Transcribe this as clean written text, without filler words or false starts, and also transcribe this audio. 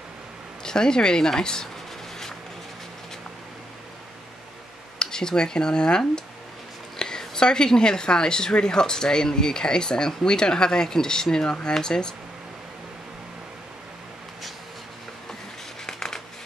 So these are really nice. She's working on her hand. Sorry if you can hear the fan, it's just really hot today in the UK, so we don't have air conditioning in our houses.